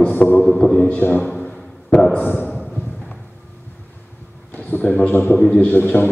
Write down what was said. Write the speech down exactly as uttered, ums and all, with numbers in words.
Z powodu podjęcia pracy. Tutaj można powiedzieć, że w ciągu